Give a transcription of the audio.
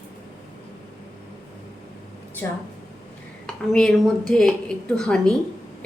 চা। আমি এর মধ্যে একটু হানি।